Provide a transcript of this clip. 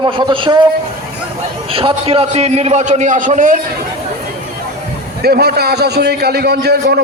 সদস্য, সাতক্ষীরা 3 নির্বাচনী আসনের দেবহাটা আশাশুনি কালীগঞ্জের গণ।